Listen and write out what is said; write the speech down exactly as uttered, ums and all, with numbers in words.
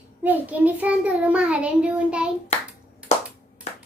వెల్కిండి సంతులు మహారెండు ఉంటాయి.